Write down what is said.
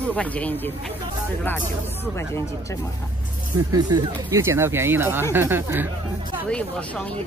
4块钱一斤，这个辣椒4块钱一斤，这么大，又捡到便宜了啊！所以我生意。